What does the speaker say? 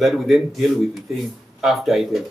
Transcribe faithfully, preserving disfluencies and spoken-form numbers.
That we then deal with the thing after it has.